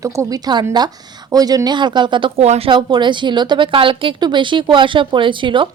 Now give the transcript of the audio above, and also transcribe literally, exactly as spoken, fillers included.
তো খুবই ঠান্ডা, ওই জন্যে হালকা হালকা তো কুয়াশাও পড়েছিল, তবে কালকে একটু বেশি কুয়াশা পড়েছিল।